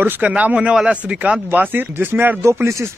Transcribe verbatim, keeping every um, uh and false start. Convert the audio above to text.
और उसका नाम होने वाला है श्रीकांत बासिर, जिसमें यार दो पुलिस।